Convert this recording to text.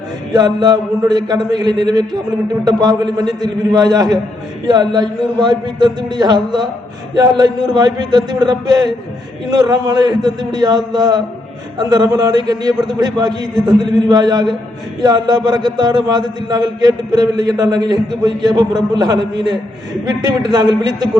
யா அல்லாஹ், உன்னுடைய கடமைகளை நிறைவேற்றாமல் விட்டுவிட்ட பாவங்களை மன்னித்து விடுவாயாக. யா அல்லாஹ், இன்னொரு வாய்ப்பை தந்து விடு யா அல்லாஹ். யா அல்லாஹ், இன்னொரு வாய்ப்பை தந்து விடு ரப்பே. இன்னொரு ரமலானை தந்து விடு யா அல்லாஹ். அந்த ரமலானை கண்ணியப்படுத்தக்கூடிய பாக்கியத்தை தந்து விடுவாயாக. யா அல்லாஹ், பரக்கத்தான மாதத்தில் நாங்கள் கேட்டு பெறவில்லை என்றால் நாங்கள் எங்கு போய் கேட்போம் ரப்புல் ஆலமீனே? விட்டு விட்டு நாங்கள் விழித்துக்.